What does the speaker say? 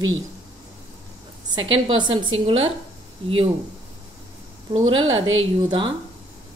We. Second person singular you. Plural அதே U தான்.